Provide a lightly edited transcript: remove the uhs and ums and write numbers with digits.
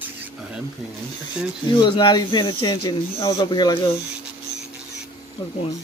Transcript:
I am paying attention. You was not even paying attention. I was over here like, oh, what's going on?